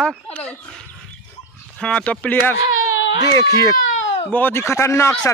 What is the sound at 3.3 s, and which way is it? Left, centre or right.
Speech, left.